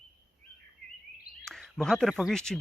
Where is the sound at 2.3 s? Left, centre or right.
Centre.